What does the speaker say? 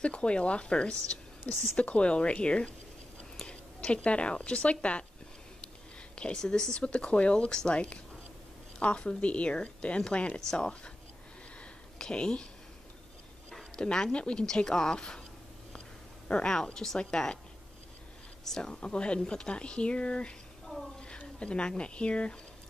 The coil off first. This is the coil right here. Take that out, just like that. Okay, so this is what the coil looks like off of the ear, the implant itself. Okay, the magnet we can take off or out, just like that. So I'll go ahead and put that here, and the magnet here.